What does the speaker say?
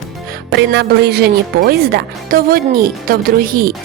При наближенні поїзда то в одній, то в другій.